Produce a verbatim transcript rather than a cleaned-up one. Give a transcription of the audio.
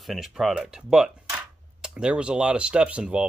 Finished product. But there was a lot of steps involved.